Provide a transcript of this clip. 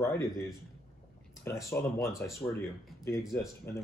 Variety of these, and I saw them once, I swear to you, they exist, and they